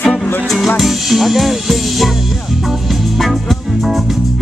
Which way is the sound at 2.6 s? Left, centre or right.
Centre.